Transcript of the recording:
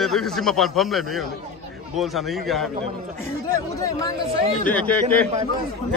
ꯁꯤ ꯃꯄꯥꯟ ꯐꯝ ꯂꯩꯔꯝꯃꯦ ꯌꯦꯡꯉꯨꯅꯦ꯫ ꯕꯣꯜ ꯁꯥꯟꯅꯈꯤꯒꯦ ꯍꯥꯏꯕꯅꯦꯕ꯫ ꯎꯗ꯭ꯔꯦ, ꯎꯗ꯭ꯔꯦ, ꯃꯥꯡꯗ ꯁꯩ꯫ ꯑꯦ, ꯑꯦ, ꯑꯦ꯫